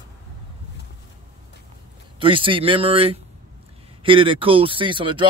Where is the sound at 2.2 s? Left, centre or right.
Right.